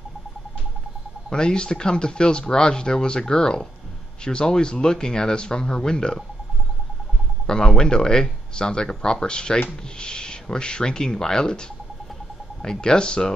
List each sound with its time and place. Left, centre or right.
1.3 s speech: centre
7.4 s speech: centre
12.6 s speech: left